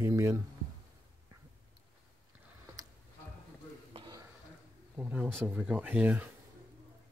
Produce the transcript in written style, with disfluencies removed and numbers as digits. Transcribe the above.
Bohemian. What else have we got here?